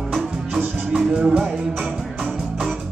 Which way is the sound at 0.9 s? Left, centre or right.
Right.